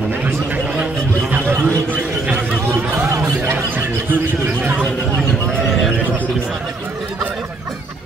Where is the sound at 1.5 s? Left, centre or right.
Right.